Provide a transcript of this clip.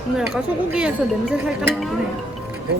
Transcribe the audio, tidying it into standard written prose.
오늘 약간 소고기에서 냄새 살짝 나긴 해요.